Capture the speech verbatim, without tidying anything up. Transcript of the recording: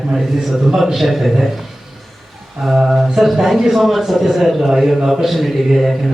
ಮಾಡಿದ್ದೀನಿ. ಸೊ ತುಂಬ ಖುಷಿ ಆಗ್ತಾ ಇದೆ sir. Thank you so much ಸತ್ಯ ಸರ್, ಈ ಒಂದು ಆಪರ್ಚುನಿಟಿಗೆ. ಯಾಕೆಂದರೆ.